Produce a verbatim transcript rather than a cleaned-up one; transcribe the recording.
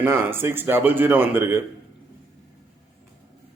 Six double zero வந்திருக்கு.